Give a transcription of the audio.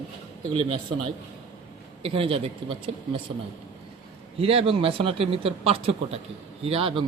এগুলি ম্যাসোনাইট। এখানে যা দেখতে পাচ্ছেন ম্যাসোনাইট। হীরা এবং ম্যাসোনাইটের ভিতর পার্থক্যটা কি? হীরা এবং